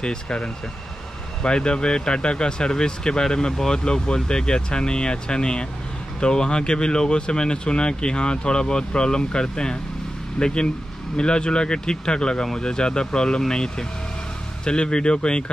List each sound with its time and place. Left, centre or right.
0.0 s speech: left